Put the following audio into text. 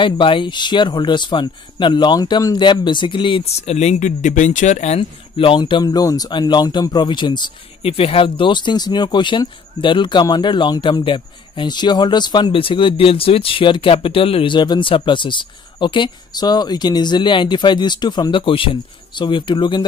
By shareholders fund. Now long-term debt, basically it's linked to debenture and long-term loans and long-term provisions. If you have those things in your question, that will come under long-term debt. And shareholders fund basically deals with share capital, reserve and surpluses. Okay, so you can easily identify these two from the question. So we have to look in the